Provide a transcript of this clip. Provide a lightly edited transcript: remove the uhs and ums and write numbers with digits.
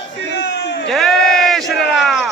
Jai Shriram.